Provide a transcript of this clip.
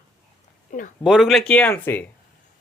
না। বড়িগুলো কে আনছে?